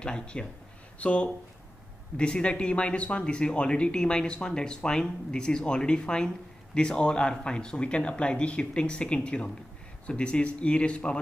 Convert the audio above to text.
Like here. So this is a t minus 1, this is already t minus 1, that's fine, this is already fine, these all are fine. So we can apply the shifting second theorem. So this is e raised to power.